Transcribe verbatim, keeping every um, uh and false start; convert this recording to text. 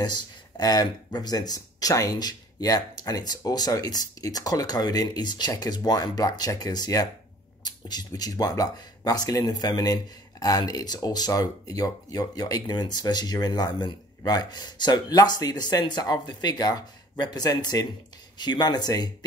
Um, represents change, yeah, and it's also its its color coding is checkers, white and black checkers, yeah, which is which is white and black, masculine and feminine, and it's also your your your ignorance versus your enlightenment, right? So lastly, the center of the figure representing humanity.